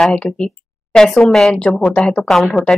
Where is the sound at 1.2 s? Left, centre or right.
Centre.